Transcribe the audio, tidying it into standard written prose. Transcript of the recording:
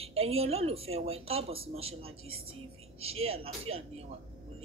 Ẹ̀yin olólùfẹ́ wa, ẹ káàbọ̀ sí Mashola Gist TV. Ṣé àlàáfíà ni ẹwà gbogbo?